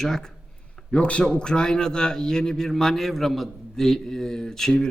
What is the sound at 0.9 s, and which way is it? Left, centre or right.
A man's voice, left.